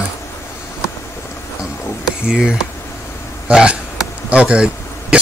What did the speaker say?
I'm over here. Ah, okay. Yes.